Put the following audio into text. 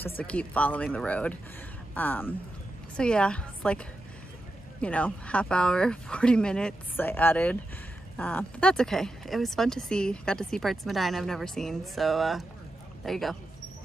Just to keep following the road. So yeah, it's like, you know, half hour, 40 minutes I added. But that's okay. It was fun to see. Got to see parts of Medina I've never seen. So there you go.